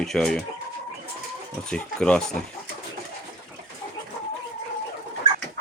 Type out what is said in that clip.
Включаю оцих красних.